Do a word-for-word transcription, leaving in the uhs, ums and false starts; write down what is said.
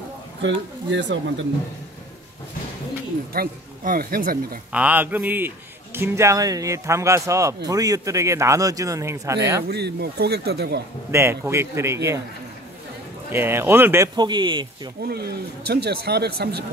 그걸 위해서 만든 당, 아, 행사입니다. 아, 그럼 이 김장을 담가서 불우이웃들에게 나눠주는 행사네요? 네, 우리 뭐 고객도 되고. 네, 고객들에게. 예, 오늘 몇 포기 지금? 오늘 전체 사백삼십.